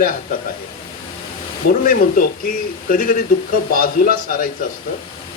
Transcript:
हातात आहे. म्हणून मी म्हणतो की कधी कधी दुःख बाजूला सारायचं असतं.